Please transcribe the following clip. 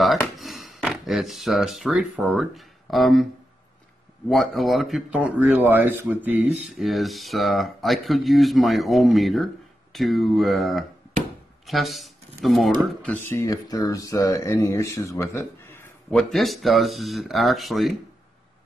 Back. It's straightforward. What a lot of people don't realize with these is I could use my ohmmeter to test the motor to see if there's any issues with it. What this does is it actually